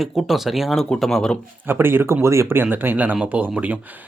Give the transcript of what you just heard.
கூட்டம் சரியான கூட்டமாக வரும். அப்படி இருக்கும்போது எப்படி அந்த ட்ரெயினில் நம்ம போக முடியும்?